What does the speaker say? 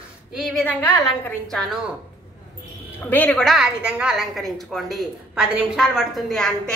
ఈ విధంగా అలంకరించాను. మీరు కూడా ఆ విధంగా అలంకరించుకోండి. 10 నిమిషాలు పడుతుంది అంతే.